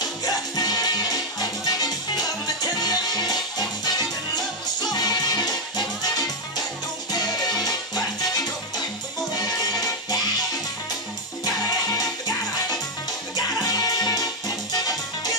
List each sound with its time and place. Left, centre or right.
0.2 s music: left
11.9 s music: left
13.6 s music: left